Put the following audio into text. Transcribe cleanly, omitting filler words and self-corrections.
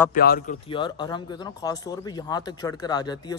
प्यार करती है और अरहम के तो ना खास तौर पे यहाँ तक चढ़कर आ जाती है।